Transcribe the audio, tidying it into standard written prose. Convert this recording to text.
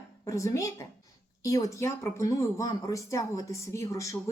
Розумієте? І от я пропоную вам розтягувати свій грошовий.